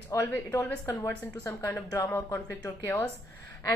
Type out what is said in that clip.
It always converts into some kind of drama or conflict or chaos. And